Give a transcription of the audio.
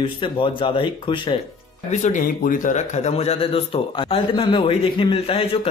उससे बहुत ज्यादा ही खुश है। एपिसोड यहीं पूरी तरह खत्म हो जाता है दोस्तों। अंत में हमें वही देखने मिलता है जो।